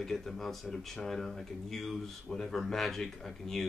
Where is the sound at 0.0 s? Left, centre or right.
Centre.